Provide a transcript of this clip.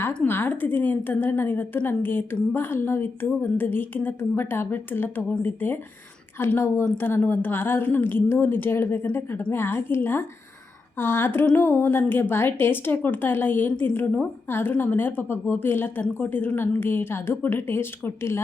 ಯಾಕೆ ಮಾಡ್ತಿದ್ದೀನಿ ಅಂತಂದರೆ, ನಾನಿವತ್ತು ನನಗೆ ತುಂಬ ಹಲ್ಲುನೋವಿತ್ತು. ಒಂದು ವೀಕಿಂದ ತುಂಬ ಟ್ಯಾಬ್ಲೆಟ್ಸ್ ಎಲ್ಲ ತೊಗೊಂಡಿದ್ದೆ ಹಲ್ಲುನೋವು ಅಂತ. ನಾನು ಒಂದು ವಾರ ಆದರೂ ನನಗಿನ್ನೂ ನಿಜ ಹೇಳಬೇಕಂದ್ರೆ ಕಡಿಮೆ ಆಗಿಲ್ಲ. ಆದ್ರೂ ನನಗೆ ಬಾಯಿ ಟೇಸ್ಟೇ ಕೊಡ್ತಾಯಿಲ್ಲ ಏನು ತಿಂದ್ರೂ. ಆದರೂ ನಮ್ಮ ಮನೆಯವ್ರ ಪಾಪ ಗೋಬಿ ಎಲ್ಲ ತಂದು ಕೊಟ್ಟಿದ್ರು, ನನಗೆ ಅದು ಕೂಡ ಟೇಸ್ಟ್ ಕೊಟ್ಟಿಲ್ಲ.